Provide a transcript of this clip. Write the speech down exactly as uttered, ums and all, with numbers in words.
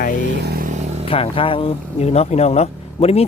ข้างทางอยู่เนาะพี่น้องเนาะบ่ได้มี